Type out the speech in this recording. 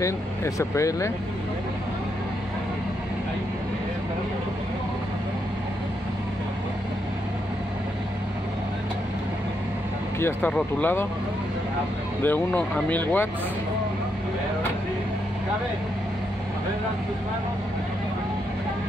En SPL. Aquí ya está rotulado de 1 a 1000 watts.